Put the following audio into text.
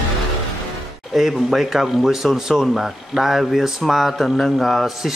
A89600 បាទដែលវាស្មើទៅនឹង